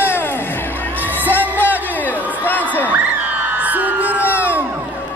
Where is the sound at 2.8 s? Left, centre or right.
Right.